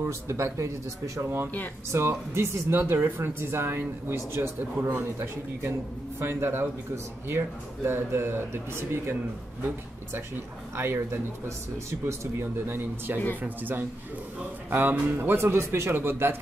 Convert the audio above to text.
The backplate is the special one. Yeah. So this is not the reference design with just a cooler on it. Actually, you can find that out because here the PCB, you can look, it's actually higher than it was supposed to be on the 980 Ti reference design. What's also special about that